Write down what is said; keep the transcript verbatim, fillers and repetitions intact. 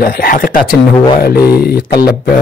حقيقة هو اللي يتطلب.